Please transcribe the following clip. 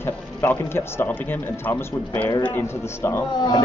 Falcon kept stomping him, and Thomas would bear into the stomp, and